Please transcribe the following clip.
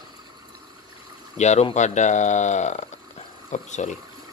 Jarum pada, oh, sorry.